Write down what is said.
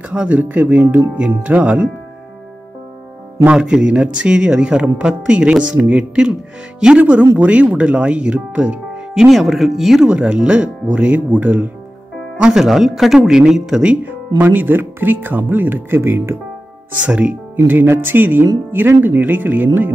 பிரிக்காதிருக்க வேண்டும் என்றால், மார்க்கெதி நற்செய்தி அதிகாரம் 10 இறைவசனம் 8 இருவரும் ஒரே உடலாய் இருப்பர், இனி அவர்கள் இருவர் அல்ல, ஒரே உடல். ஆதலால் கடவுள் இணைத்ததை மனிதர் பிரிக்காமல் இருக்க வேண்டும். சரி, இன்றைய நற்செய்தியின் இரண்டு நிலைகள் என்ன?